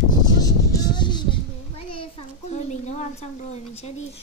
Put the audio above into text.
Thôi mình nấu ăn xong rồi mình sẽ đi.